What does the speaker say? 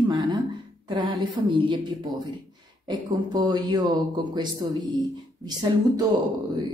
Tra le famiglie più povere. Ecco un po', io con questo vi saluto.